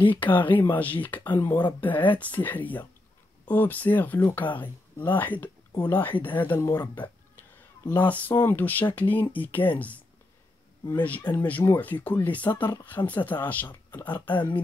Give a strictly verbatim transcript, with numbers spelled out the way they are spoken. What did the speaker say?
Les carrés magiques، المربعات السحرية. Observe le carré، لاحظ ألاحظ هذا المربع. La somme de chaque ligne est quinze، المجموع في كل سطر خمسة عشر. الأرقام من.